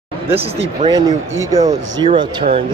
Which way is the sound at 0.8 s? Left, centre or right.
Centre.